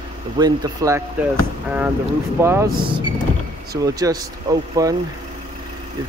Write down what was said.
The wind deflectors and the roof bars. So we'll just open. You've